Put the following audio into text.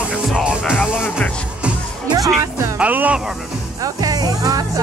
Arkansas, man. I love it, bitch. You're awesome. I love her, man. Okay, awesome.